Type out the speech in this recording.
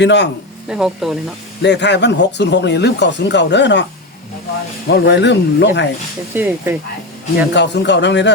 พี่น้อง ในหกตัวนี่เนาะ เลขท้ายมัน606นี่ลืม909เด้อเนาะหมอรวยลืมลงให้ ที่ไป 909นำนี่เด้อ